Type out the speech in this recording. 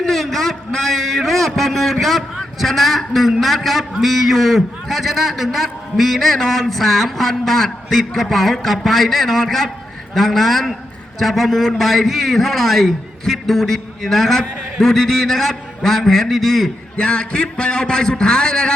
หนึ่งครับในรอบประมูลครับ ชนะหนึ่งนัดครับมีอยู่ ถ้าชนะหนึ่งนัดมีแน่นอน 3,000 บาทติดกระเป๋ากลับไปแน่นอนครับ ดังนั้นจะประมูลใบที่เท่าไหร่คิดดูดีๆนะครับ ดูดีๆนะครับ วางแผนดีๆ อย่าคิดไปเอาใบสุดท้ายนะครับ